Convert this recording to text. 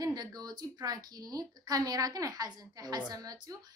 ግን ደገ ወፂኡ prank ኢልኒ፣ ካሜራ ግን ኣይሓዘን፣ እንታይ ሓዘ መፂኡ።